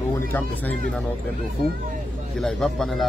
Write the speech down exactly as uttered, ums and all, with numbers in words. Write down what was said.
Ɗo woni kamɓe sahimbinanoɓe ɓen ɗo fuu gila e babbanela.